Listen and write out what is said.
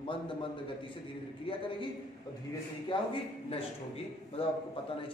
मंद मंद गति से धीरे धीरे क्रिया करेगी और धीरे से ही क्या होगी, नष्ट होगी, मतलब आपको पता नहीं।